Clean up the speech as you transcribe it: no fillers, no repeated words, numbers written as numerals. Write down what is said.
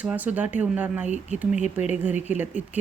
विश्वाससुद्धा ठेवणार नाही की तुम्ही हे पेढे घरी केलेत. इतके.